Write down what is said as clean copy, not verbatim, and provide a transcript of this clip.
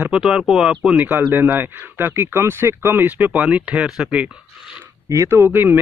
खरपतवार को आपको निकाल देना है ताकि कम से कम इस पे पानी ठहर सके। ये तो हो गई।